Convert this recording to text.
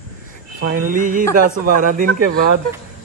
Finally जी 10-12 दिन के बाद।